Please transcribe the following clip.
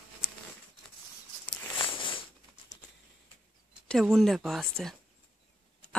Der wunderbarste.